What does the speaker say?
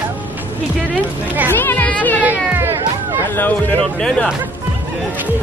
He didn't? Nana's here. Hello, little Nana.